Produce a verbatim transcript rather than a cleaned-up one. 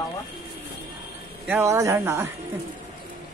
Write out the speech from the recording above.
यहाँ वाला झरना।